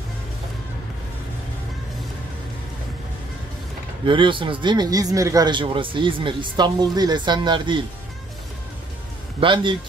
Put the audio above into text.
Görüyorsunuz değil mi? İzmir garajı burası. İzmir. İstanbul değil, Esenler değil. Ben de ilk